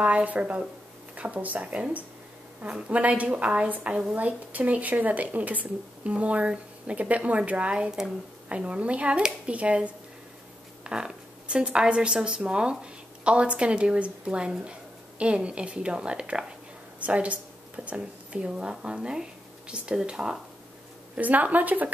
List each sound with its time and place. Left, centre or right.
0.0 s a woman's voice: centre
21.2 s a woman's voice: centre